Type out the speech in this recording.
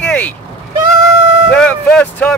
We're at first time.